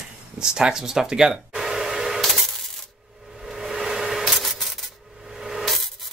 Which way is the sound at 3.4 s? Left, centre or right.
Centre.